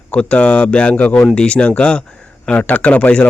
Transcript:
కొత్త bank account తీసినాక టక్కన పైసలు.